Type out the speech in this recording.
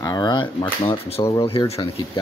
All right, Mark Mellett from SolarWorld here, trying to keep you